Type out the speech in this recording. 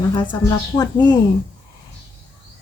นะคะสำหรับงวดนี้